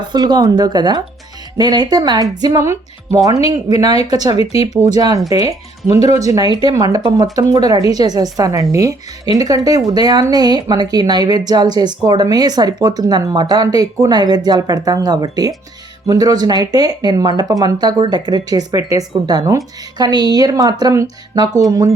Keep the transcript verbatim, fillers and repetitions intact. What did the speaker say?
కలర్ఫుల్గా ఉందో కదా. నేనైతే మ్యాక్సిమం మార్నింగ్ వినాయక చవితి పూజ అంటే ముందు రోజు నైటే మండపం మొత్తం కూడా రెడీ చేసేస్తానండి. ఎందుకంటే ఉదయాన్నే మనకి నైవేద్యాలు చేసుకోవడమే సరిపోతుందన్నమాట. అంటే ఎక్కువ నైవేద్యాలు పెడతాం కాబట్టి ముందు రోజు నైటే నేను మండపం అంతా కూడా డెకరేట్ చేసి పెట్టేసుకుంటాను. కానీ ఈ ఇయర్ మాత్రం నాకు ముందు.